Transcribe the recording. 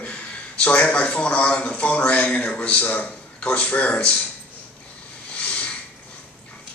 So I had my phone on, and the phone rang, and it was Coach Ferentz.